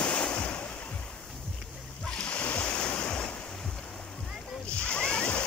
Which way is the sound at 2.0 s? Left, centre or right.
Left.